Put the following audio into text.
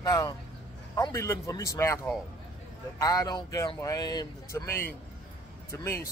Now, I'm gonna be looking for me some alcohol. I don't gamble. To me,